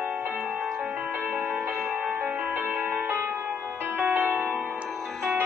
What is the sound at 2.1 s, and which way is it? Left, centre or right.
Music, right.